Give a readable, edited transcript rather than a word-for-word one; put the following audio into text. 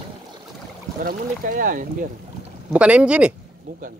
Barramundi kayaknya, biar. Bukan MG nih? Bukan.